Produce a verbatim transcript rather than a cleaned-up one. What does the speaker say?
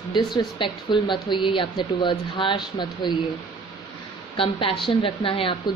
Disrespectful मत होइए या अपने टुवर्ड्स हार्श मत होइए। कंपैशन रखना है आपको।